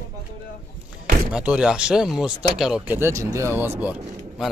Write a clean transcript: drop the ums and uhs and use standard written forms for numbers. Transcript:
Motor yaxshi, мост da, korobkada jinday ovoz bor.